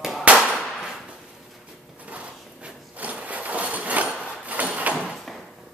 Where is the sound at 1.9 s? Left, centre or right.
Right.